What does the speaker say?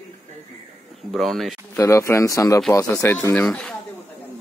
Brownish. Hello friends, under process అవుతుంది.